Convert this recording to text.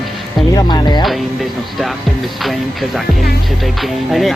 ทางนี้เรามาแล้ว Flame, there's no stopping this flame, 'cause I came to the game. ไปนี่